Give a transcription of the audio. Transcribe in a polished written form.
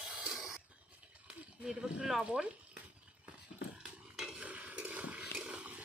দিয়ে দেবো একটু লবণ।